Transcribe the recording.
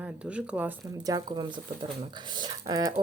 Дуже класно. Дякую вам за подарунок.